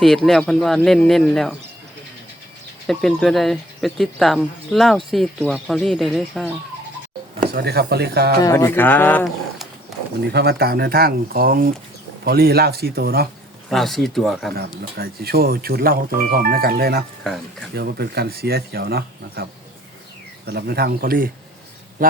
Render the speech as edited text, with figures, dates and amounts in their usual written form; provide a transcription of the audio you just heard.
เศษแล้วเพิ่นว่าเน้นๆแล้ว จะเป็นตัวใดไปติดตามเล่าสี่ตัวพอลี่ได้เลยค่ะ สวัสดีครับพอลลี่ครับ สวัสดีครับ วันนี้พามาตามในทางของพอลลี่เล่าซีโตเนาะ เล่าสี่ตัวครับ ครับแล้วก็จะโชว์ชุดเล่าของตัวพร้อมในกันเลยเนาะ ครับ เดี๋ยวมาเป็นการเสียเที่ยวเนาะนะครับสำหรับในทางพอลลี่